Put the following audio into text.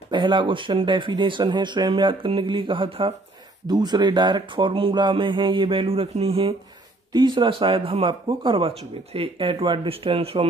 पहला question definition है, स्वयं याद करने के लिए कहा था। दूसरे डायरेक्ट फॉर्मूला में है, ये वैल्यू रखनी है। तीसरा शायद हम आपको करवा चुके थे, at what distance from.